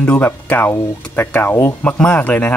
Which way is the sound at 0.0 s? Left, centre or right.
Left.